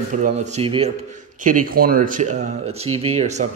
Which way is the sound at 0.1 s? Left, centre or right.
Right.